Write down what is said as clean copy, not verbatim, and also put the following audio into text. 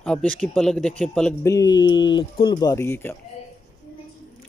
आप इसकी पलक देखें, पलक बिल्कुल बारीक है।